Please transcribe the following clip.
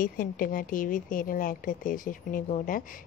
రీసెంట్గా TV serial actor Tejaswini Gowda.